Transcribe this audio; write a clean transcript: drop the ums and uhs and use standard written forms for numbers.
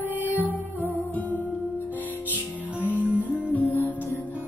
Own, sharing the love that.